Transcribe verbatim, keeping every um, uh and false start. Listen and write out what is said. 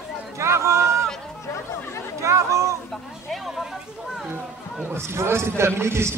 Caro. Caro. Ce qu'il faudrait, c'est déterminer qu'est-ce qui